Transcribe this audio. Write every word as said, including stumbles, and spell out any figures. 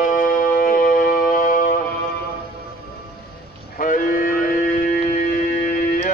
حي.